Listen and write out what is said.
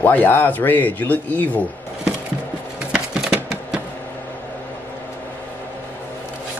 Why your eyes red? You look evil.